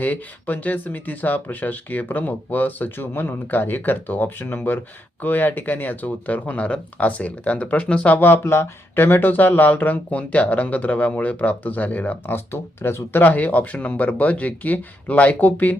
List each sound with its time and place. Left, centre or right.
0.0 s speech: left
13.2 s speech: left